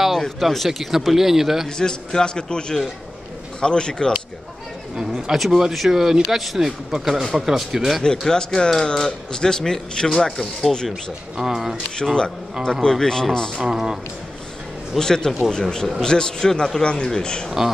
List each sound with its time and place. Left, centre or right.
0.4 s a man's voice: centre
1.8 s a man's voice: centre
4.9 s a man's voice: centre
8.2 s speech: centre
10.9 s speech: centre
12.0 s a man's voice: centre
12.9 s speech: centre
13.7 s speech: centre
15.0 s a man's voice: centre